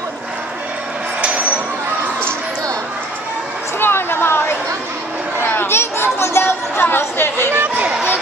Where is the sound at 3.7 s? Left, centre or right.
Left.